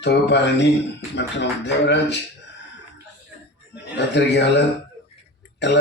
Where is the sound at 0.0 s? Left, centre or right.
Left.